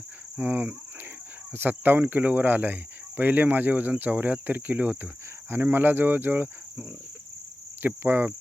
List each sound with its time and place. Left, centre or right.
0.3 s speech: right
7.8 s speech: right